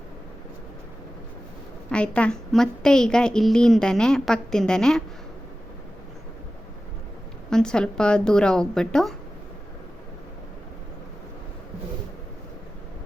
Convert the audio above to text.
ಆಯಿತಾ? ಮತ್ತು ಈಗ ಇಲ್ಲಿಂದನೇ ಪಕ್ಕದಿಂದನೇ ಒಂದು ಸ್ವಲ್ಪ ದೂರ ಹೋಗ್ಬಿಟ್ಟು.